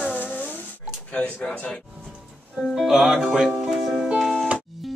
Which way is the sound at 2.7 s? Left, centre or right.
Centre.